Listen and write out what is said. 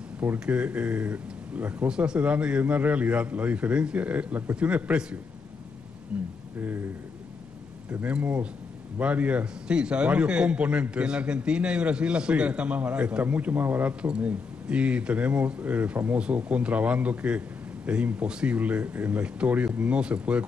Porque las cosas se dan y es una realidad. La diferencia, la cuestión es precio. Tenemos varios componentes. Que en la Argentina y Brasil el azúcar está más barato. Está mucho más barato. Sí. Y tenemos el famoso contrabando que es imposible en la historia, no se puede.